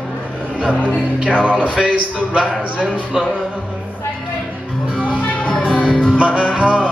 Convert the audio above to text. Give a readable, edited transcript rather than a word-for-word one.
Nothing you can count on to face the rising flood. My heart.